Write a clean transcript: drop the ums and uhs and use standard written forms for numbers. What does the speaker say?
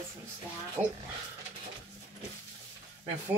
Since that. Oh. Been 4.